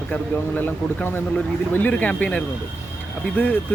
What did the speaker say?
സർക്കാർ ഉദ്യോഗങ്ങളെല്ലാം കൊടുക്കണം എന്നുള്ള രീതിയിൽ വലിയൊരു ക്യാമ്പയിൻ ആയിരുന്നു അത്. അപ്പോൾ ഇത്.